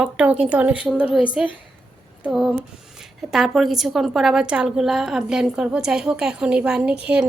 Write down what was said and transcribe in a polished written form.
টকটাও কিন্তু অনেক সুন্দর হয়েছে। তো তারপর কিছুক্ষণ পর আবার চালগুলা ব্লেন্ড করব। যাই হোক, এখন এই বার্নি খেয়ে।